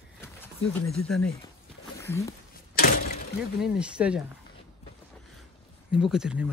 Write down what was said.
よく寝てたね。よくねんねしてたじゃん。寝ぼけてるね。